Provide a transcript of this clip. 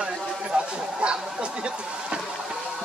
តាមទៅទៀត។